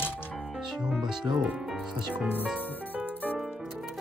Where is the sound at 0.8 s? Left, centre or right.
Centre.